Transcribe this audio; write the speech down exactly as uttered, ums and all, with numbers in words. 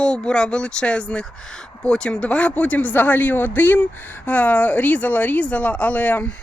Стовбура величезних, потім два, потім взагалі один. Е, Різала, різала, але.